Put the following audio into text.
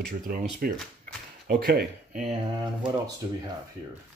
You're throwing a spear. Okay, and what else do we have here?